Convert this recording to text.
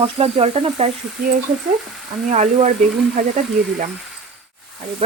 মশলার জলটা না প্রায় শুকিয়ে এসেছে, আমি আলু আর বেগুন ভাজাটা দিয়ে দিলাম। আর এবার